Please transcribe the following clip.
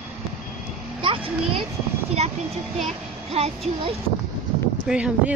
That's weird. See that bench up there? It has two lights. Greyhound.